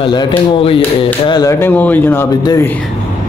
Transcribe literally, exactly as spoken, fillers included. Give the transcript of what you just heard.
Lighting हो गई, ये लाइटिंग हो गई जनाब इधर भी।